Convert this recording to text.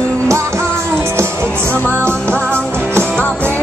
My eyes, but somehow I found my.